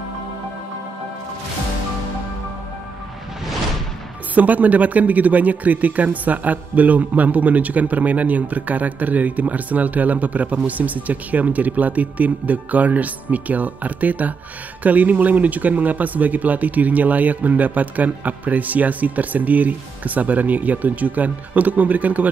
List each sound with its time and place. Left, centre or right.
4.4 s speech: right